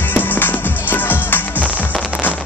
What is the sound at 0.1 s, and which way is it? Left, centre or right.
Music, left.